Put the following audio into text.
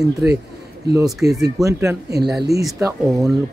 Entre los que se encuentran en la lista o